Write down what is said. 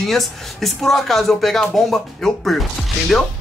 E se por um acaso eu pegar a bomba, eu perco, entendeu?